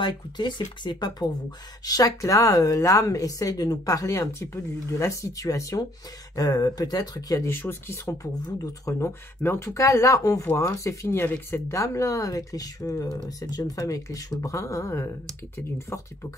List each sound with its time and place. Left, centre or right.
0.0 s speech: left
1.9 s speech: left
6.3 s speech: left
7.4 s speech: left
8.0 s speech: left
9.4 s speech: left
9.8 s speech: left
11.2 s speech: left
11.7 s speech: left
13.4 s speech: left
13.7 s speech: left